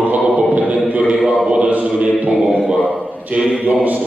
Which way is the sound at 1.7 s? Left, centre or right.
Right.